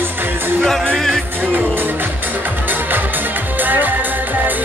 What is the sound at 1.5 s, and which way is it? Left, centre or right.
Music, right.